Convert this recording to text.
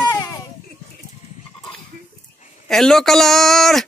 Yellow colour.